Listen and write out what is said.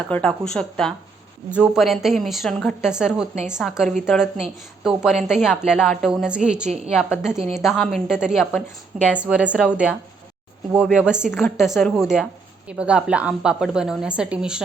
साखर टाकू शकता. जोपर्यंत हे मिश्रण घट्टसर होत नाही, साखर वितळत नाही, तोपर्यंत हे आपल्याला आटवूनच घ्यायचे. या पद्धतीने 10 मिनटं तरी आपण गॅसवरच राहू द्या व व्यवस्थित घट्टसर होऊ द्या. हे बघा, आपला आम पापड बनवण्यासाठी मिश्रण.